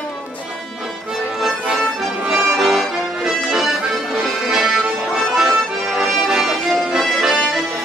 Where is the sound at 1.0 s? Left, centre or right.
Centre.